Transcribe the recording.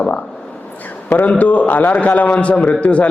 परंतु आलार कालामांचा मृत्यू झाला.